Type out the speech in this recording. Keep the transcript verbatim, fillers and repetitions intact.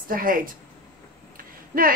Ahead. Now,